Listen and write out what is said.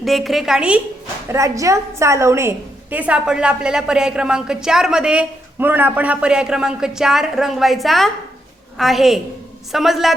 देखरेख आणि राज्य चालवणे. ते सापडलं आपल्याला पर्याय क्रमांक 4मध्ये, म्हणून आपण हा पर्याय क्रमांक 4 रंगवायचा आहे. समजला?